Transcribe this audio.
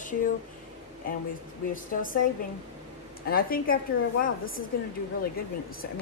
You. And we're still saving. And I think after a while, this is going to do really good. I mean,